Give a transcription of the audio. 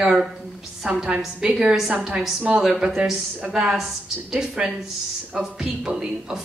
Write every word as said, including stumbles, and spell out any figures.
Are sometimes bigger, sometimes smaller, but there's a vast difference of people in, of.